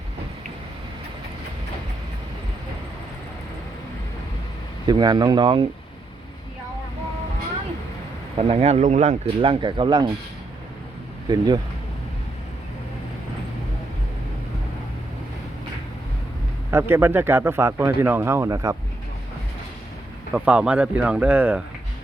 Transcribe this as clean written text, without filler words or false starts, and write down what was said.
ทีมงานน้องๆ พนักงานลงลั่งขึ้นลั่งกับกำลัง ขึ้นอยู่ ครับเก็บบรรยากาศมาฝากพ่อแม่พี่น้องเฮานะครับ เฝ้าๆมาเด้อพี่น้องเด้อ